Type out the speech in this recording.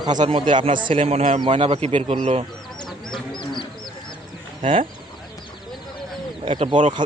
খাঁচার মধ্যে আপনার ছেলে মনে হয় ময়না পাখি বের করলো। হ্যাঁ, একটা বড়।